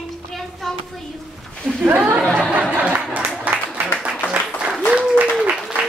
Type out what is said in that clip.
We have a song for you.